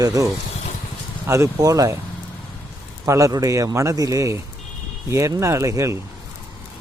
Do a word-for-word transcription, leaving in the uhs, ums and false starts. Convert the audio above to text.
அதுபோல பலருடைய மனதிலே எண்ண அலைகள்.